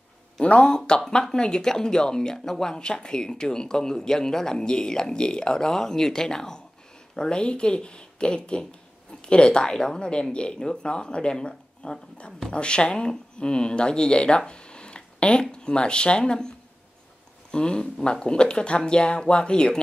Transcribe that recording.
Nó cặp mắt nó như cái ống dòm vậy, nó quan sát hiện trường con người dân đó làm gì ở đó như thế nào. Nó lấy cái đề tài đó nó đem về nước nó đem nó sáng, đó như vậy đó. Ép mà sáng lắm, mà cũng ít có tham gia qua cái việc này.